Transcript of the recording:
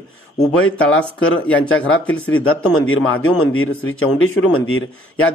उभय तळासकर यांच्या घरातील श्री दत्त मंदिर, महादेव मंदिर, श्री चौंडेश्वरी मंदिर या.